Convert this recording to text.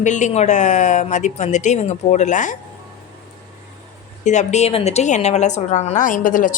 பில்டிங்கோட மதிப்பு வந்துட்டு இவங்க போடலை. இது அப்படியே வந்துட்டு என்ன விலை சொல்கிறாங்கன்னா 50 லட்சம்.